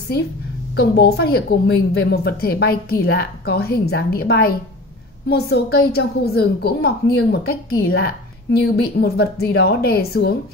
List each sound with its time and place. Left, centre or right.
0.7 s a woman's voice: left